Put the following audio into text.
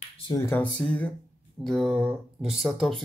So you can see the setups.